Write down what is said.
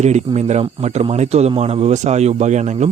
அடிக்கும் இயந்திரம் மற்றும் அனைத்து விதமான விவசாய உபகரணங்களும்.